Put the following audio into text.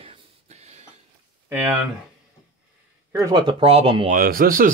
And here's what the problem was. This is